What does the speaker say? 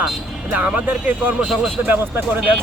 তাহলে আমাদেরকে কর্মসংস্থানের ব্যবস্থা করে দেন।